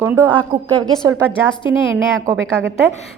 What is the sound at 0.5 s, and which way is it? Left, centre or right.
Speech, centre.